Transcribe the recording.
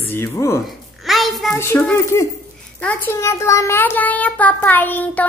Adesivo? Mas não Deixa eu ver aqui. Não tinha do Homem-Aranha, papai, então.